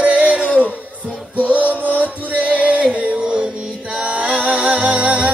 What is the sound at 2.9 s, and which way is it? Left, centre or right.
Music, right.